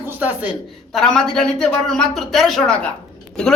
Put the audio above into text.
খুঁজতে আছেন তারা মাদিটা নিতে পারবেন মাত্র 1300 টাকা। এগুলো।